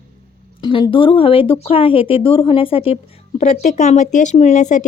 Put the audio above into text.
दूर व्हावे, दुःख आहे ते दूर होण्यासाठी, प्रत्येक कामात यश मिळण्यासाठी.